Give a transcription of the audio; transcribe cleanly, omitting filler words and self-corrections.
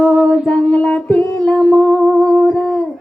जंगलातील मोर.